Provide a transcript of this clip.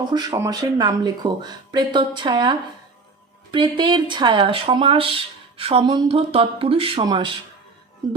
সমাসের নাম লেখো। প্রেতচ্ছায়া, প্রেতের ছায়া, সমাস সম্বন্ধ তৎপুরুষ সমাস।